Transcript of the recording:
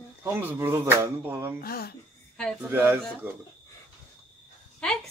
Hamımız burada dayanıb, bu adam ürəyi sıxılır. Hər.